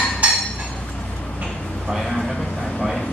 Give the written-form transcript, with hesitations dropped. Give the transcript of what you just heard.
ถอยมาแล้วก็สายถอย